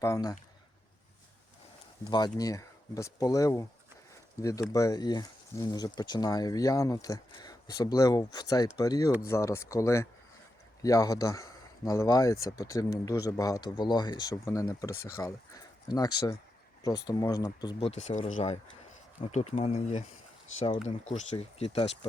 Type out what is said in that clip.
Певне, 2 дні без поливу, 2 доби, і він вже починає в'янути. Особливо в цей період зараз, коли ягода наливається, потрібно дуже багато вологи, щоб вони не пересихали. Інакше просто можна позбутися врожаю. Отут в мене є ще один кущик, який теж.